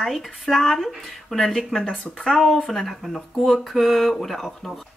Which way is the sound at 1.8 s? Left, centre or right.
Left.